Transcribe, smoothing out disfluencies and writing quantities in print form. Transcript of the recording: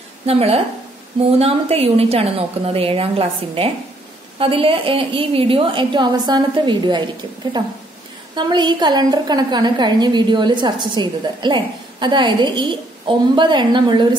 നമ്മൾ മൂന്നാമത്തെ യൂണിറ്റ് ആണ് നോക്കുന്നത്, ഏഴാം ക്ലാസ്സിന്റെ. അതിൽ ഈ വീഡിയോ ഏറ്റവും അവസാനത്തെ വീഡിയോ ആയിരിക്കും കേട്ടോ. നമ്മൾ ഈ കലണ്ടർ കണക്കാണ് കഴിഞ്ഞ വീഡിയോയിൽ ചർച്ച ചെയ്തത് അല്ലെ? അതായത് ഈ 9 എണ്ണമുള്ള ഒരു